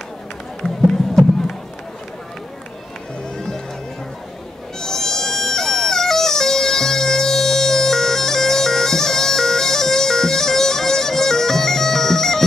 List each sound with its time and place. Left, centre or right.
0.6 s music: centre
4.7 s music: centre